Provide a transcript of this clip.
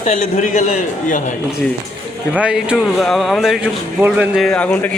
তাইলে ধরে গেলে ইয়ে হয়। জি ভাই, একটু আমাদের একটু বলবেন যে আগুনটা কি।